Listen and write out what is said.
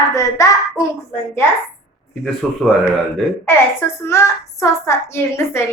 Bardağı da un kullanacağız. Bir de sosu var herhalde. Evet, sosunu sos yerinde söyleyeyim.